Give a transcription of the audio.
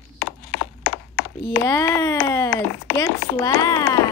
Yes, get slashed.